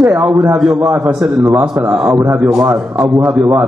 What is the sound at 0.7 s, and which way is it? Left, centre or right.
Speech, right.